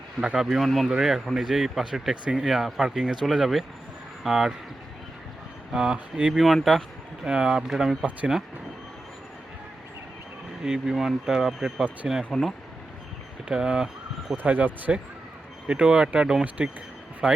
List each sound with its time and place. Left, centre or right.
0.4 s speech: centre
0.9 s speech: centre
5.7 s speech: centre
6.3 s speech: centre
7.3 s speech: centre
10.6 s speech: centre
12.3 s speech: centre
13.5 s speech: right
14.3 s speech: right
15.6 s speech: right
17.2 s speech: centre